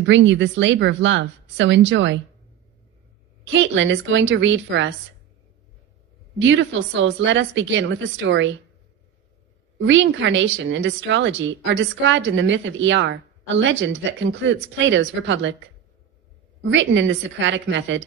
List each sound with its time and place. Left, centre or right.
0.0 s a woman's voice: right
3.4 s a woman's voice: right
6.4 s a woman's voice: right
9.8 s a woman's voice: right
16.6 s a woman's voice: right